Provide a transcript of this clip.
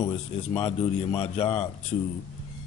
It's my duty and my job to